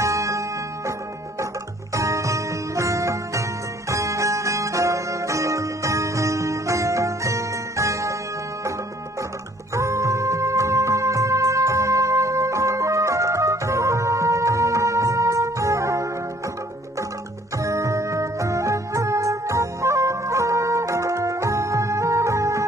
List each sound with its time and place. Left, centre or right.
0.0 s music: right
2.0 s music: right
9.8 s music: right
17.6 s music: right